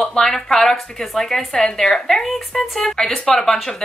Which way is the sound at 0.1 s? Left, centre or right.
Centre.